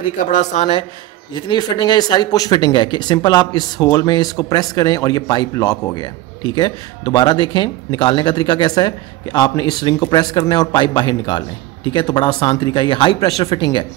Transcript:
तरीका बड़ा आसान है, जितनी भी फिटिंग है ये सारी पुश फिटिंग है कि सिंपल आप इस होल में इसको प्रेस करें और ये पाइप लॉक हो गया, ठीक है। दोबारा देखें निकालने का तरीका कैसा है कि आपने इस रिंग को प्रेस करना है और पाइप बाहर निकालना है, ठीक है। तो बड़ा आसान तरीका, ये high pressure fitting है।